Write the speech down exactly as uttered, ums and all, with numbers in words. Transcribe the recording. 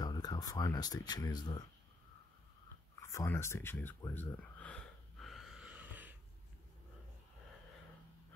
Look how fine that stitching is, look. Fine that stitching is, boys, look.